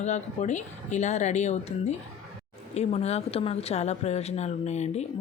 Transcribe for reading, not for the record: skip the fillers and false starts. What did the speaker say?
మునగాకు పొడి ఇలా రెడీ అవుతుంది. ఈ మునగాకుతో మనకు చాలా ప్రయోజనాలు ఉన్నాయండి.